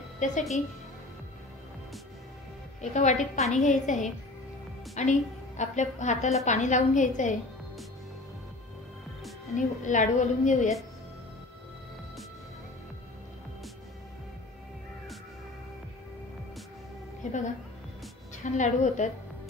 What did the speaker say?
त्यासाठी एका वाटीत पाणी घ्यायचं आहे आणि आपल्या हाताला पाणी लावून घ्यायचं आहे आणि लाडू वलून घेऊयात. हे बघा, छान लाडू होतात.